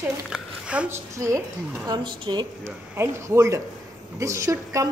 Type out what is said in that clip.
Come straight, come straight and hold. This should come.